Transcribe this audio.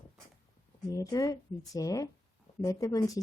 얘를 이제 매듭은.